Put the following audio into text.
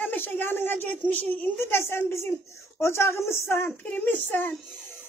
Həmişə yanına getmişik. İndi də sən bizim ocağımızsan, pirimizsən.